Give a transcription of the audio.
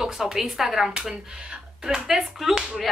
Sau pe Instagram când trântesc lucruri.